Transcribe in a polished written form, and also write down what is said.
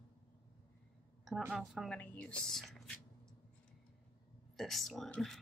I don't know if I'm going to use this one.